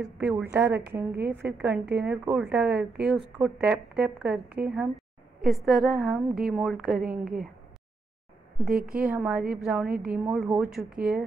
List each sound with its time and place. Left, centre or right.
0.0 s a woman's voice: centre
4.5 s a woman's voice: right
4.7 s a woman's voice: centre
8.9 s a woman's voice: centre